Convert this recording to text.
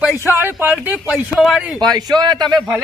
પૈસા વાળી પાર્ટી, પૈસા વાળી. પૈસો તમે ભલે.